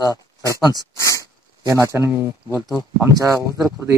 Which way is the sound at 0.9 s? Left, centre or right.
Left.